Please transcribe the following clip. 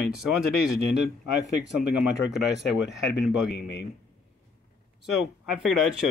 So on today's agenda, I fixed something on my truck that I said had been bugging me. So I figured I'd show